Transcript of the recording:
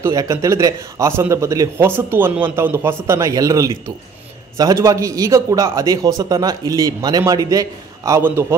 ಯಾಕಂತೇಳಿದ್ರೆ ಆ ಸಂದರ್ಭದಲ್ಲಿ ಹೊಸತು ಅನ್ನುವಂಥ ಒಂದು ಹೊಸತನ ಎಲ್ಲರಲ್ಲಿತ್ತು. ಸಹಜವಾಗಿ ಈಗ ಕೂಡ ಅದೇ ಹೊಸತನ ಇಲ್ಲಿ ಮನೆ ಮಾಡಿದೆ. ಆ ಒಂದು.